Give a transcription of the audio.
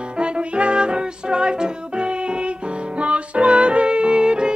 And we ever strive to be most worthy.